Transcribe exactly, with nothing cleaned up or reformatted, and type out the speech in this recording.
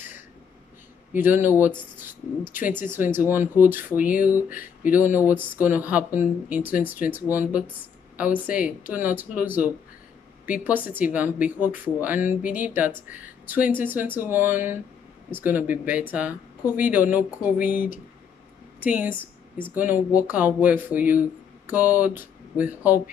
You don't know what twenty twenty-one holds for you. You don't know what's gonna happen in twenty twenty-one. But I would say, do not lose hope. Be positive and be hopeful and believe that twenty twenty-one is gonna be better. COVID or no COVID, things is gonna work out well for you. God will help.